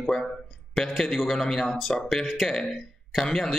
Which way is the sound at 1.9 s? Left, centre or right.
Centre.